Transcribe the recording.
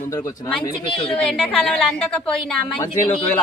మంచినీళ్ళు ఎండాకాలంలో అందకపోయినా మంచినీళ్ళు ఒకవేళ.